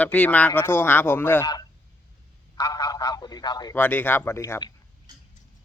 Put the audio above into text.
ถ้าพี่มาก็โทรหาผมเด้อ ครับครับครับสวัสดีครับพี่ สวัสดีครับสวัสดีครับ